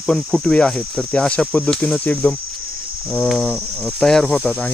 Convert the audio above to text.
पण फुटवे आहेत तर ते अशा पद्धतीनंच एकदम तयार होतात. आणि